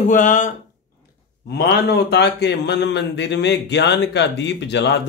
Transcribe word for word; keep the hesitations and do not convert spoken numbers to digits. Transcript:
हुआ मानवता के मन मंदिर में ज्ञान का दीप जला।